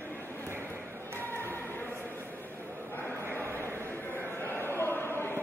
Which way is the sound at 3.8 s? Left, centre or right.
Left.